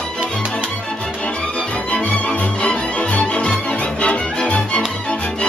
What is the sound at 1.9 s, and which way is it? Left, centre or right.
Music, left.